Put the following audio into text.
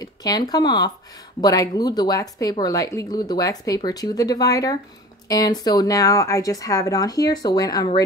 It can come off, but I glued the wax paper, lightly glued the wax paper to the divider. And so now I just have it on here. So when I'm ready